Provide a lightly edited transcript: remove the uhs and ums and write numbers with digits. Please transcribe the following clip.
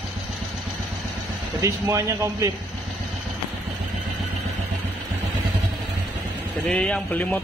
Jadi semuanya komplit. Jadi yang beli motor